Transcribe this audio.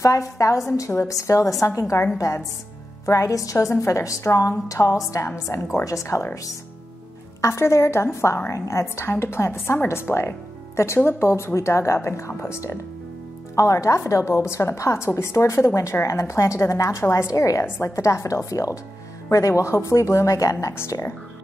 5,000 tulips fill the sunken garden beds, varieties chosen for their strong, tall stems and gorgeous colors. After they are done flowering and it's time to plant the summer display, the tulip bulbs will be dug up and composted. All our daffodil bulbs from the pots will be stored for the winter and then planted in the naturalized areas like the daffodil field, where they will hopefully bloom again next year.